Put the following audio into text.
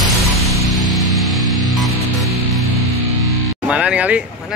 Mana ningali? Mana?